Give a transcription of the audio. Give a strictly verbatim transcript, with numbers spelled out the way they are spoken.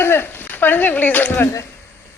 പറഞ്ഞേ, പ്ലീസ് ഒന്ന് പറഞ്ഞേ.